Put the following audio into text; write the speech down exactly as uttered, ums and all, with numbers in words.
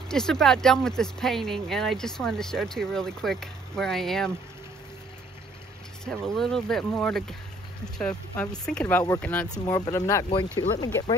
Just about done with this painting, and I just wanted to show to you really quick where I am. Just have a little bit more to, to I was thinking about working on some more, but I'm not going to. Let me get right.